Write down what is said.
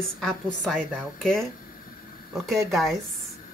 Apple cider, okay? Okay, guys.